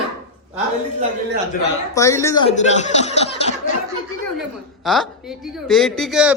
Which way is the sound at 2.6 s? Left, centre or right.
Left.